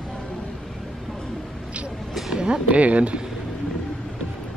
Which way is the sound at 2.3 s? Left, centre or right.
Right.